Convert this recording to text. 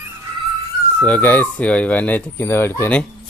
So guys, ఇవన్నీ అయితే కింద పడిపోయినాయి.